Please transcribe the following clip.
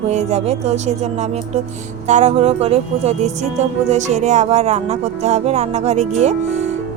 হয়ে যাবে। তো সেজন্য আমি একটু তাড়াহুড়ো করে পুজো দিচ্ছি। তো পুজো সেরে আবার রান্না করতে হবে রান্নাঘরে গিয়ে।